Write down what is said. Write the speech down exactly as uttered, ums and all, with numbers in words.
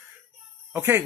Okay.